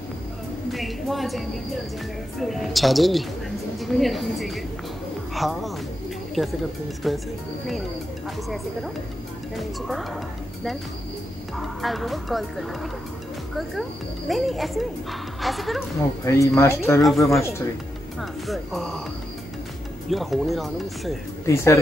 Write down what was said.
नहीं, वो आ जाएंगे, अभी आ जाएंगे, बस थोड़ी देर। अच्छा, आ जाएंगी? हाँ जी, मुझे कोई हेल्प नहीं चाहिए। हाँ, कैसे करते हैं इसको ऐसे? नहीं नहीं नहीं, आप इसे ऐसे करो, then नीचे करो, then elbow को कर्ल करना, ठीक है? कर्ल करो। नहीं नहीं, ऐसे नहीं, ऐसे करो। ओ भाई, मास्टर पे मास्टरी। हाँ, गुड। यार हो नहीं रहा ना मुझसे। टीचर।